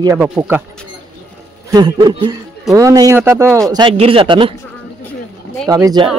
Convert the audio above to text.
गया बप्पू का। वो नहीं होता तो शायद गिर जाता ना। तो अभी।